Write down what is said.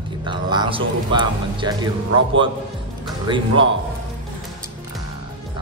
Kita langsung rubah menjadi robot Grimlock. Nah, kita